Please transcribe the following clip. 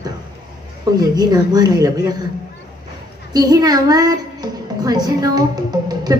องค์หญิงให้นามว่าอะไรเหรอพะยะค่ะ หญิงให้นามว่า ขวัญชนกเป็น